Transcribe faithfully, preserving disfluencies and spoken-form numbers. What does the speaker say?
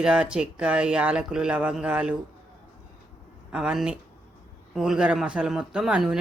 చెక్క, యాలకులు, లవంగాలు అవన్నీ, హోల్ గరం మసాలా మొత్తం ఆ నూనె.